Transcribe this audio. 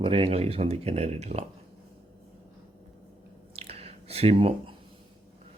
விரயங்களையும் சந்திக்க நேரிடலாம். சிம்மம்.